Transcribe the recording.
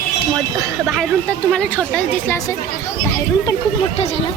बाहेरून तर तुम्हाला छोटंच दिसलं असेल, बाहेरून पण खूप मोठं झालं.